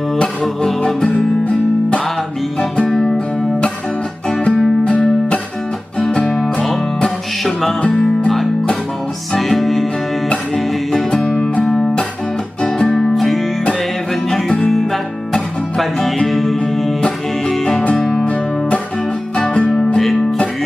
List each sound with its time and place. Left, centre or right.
1.1 s guitar: left
4.3 s music: centre
9.3 s music: centre
10.9 s music: centre
11.6 s music: centre
14.7 s music: centre
16.3 s music: centre
19.3 s music: centre